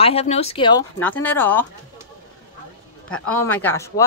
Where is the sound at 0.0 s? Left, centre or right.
Left.